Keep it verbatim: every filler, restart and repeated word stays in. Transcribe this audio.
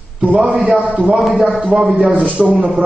Това видях, това видях, това видях, защо го направих?